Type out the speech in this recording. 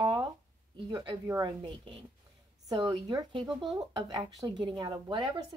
All of your own making. So you're capable of actually getting out of whatever